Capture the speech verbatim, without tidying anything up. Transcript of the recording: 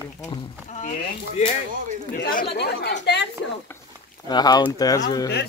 Bien. Bien. Carlos dijo que un tercio. Ajá, un tercio.